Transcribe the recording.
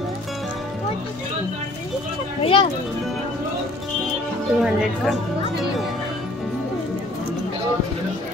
भैया 200 का।